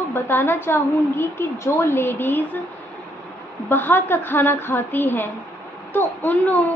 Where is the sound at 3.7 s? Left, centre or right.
Left.